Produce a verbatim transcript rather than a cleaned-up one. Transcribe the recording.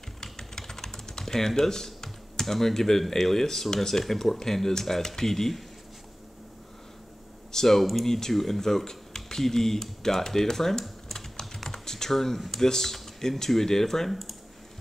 Pandas. I'm gonna give it an alias, so we're gonna say import pandas as P D. So we need to invoke P D dot data frame to turn this into a data frame.